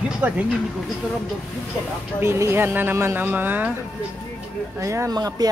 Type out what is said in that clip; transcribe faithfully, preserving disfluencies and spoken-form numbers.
피부과 다니니까 그 사람도 피부과 가까이. Bilihan na naman ang mga, ayan, mga.